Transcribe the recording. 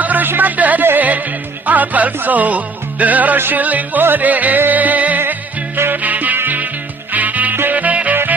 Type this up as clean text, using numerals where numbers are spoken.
ፍቅርሽ መንደዴ አፈልሶ ድረሽልኝ ወዴ።